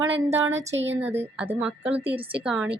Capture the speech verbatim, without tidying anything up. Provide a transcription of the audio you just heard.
നമ്മളെന്താണോ ചെയ്യുന്നത് അത് മക്കൾ തിരിച്ച് കാണിക്കും.